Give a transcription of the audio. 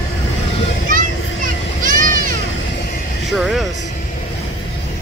Sure is.